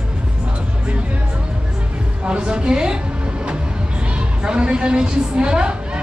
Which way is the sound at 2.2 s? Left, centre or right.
Right.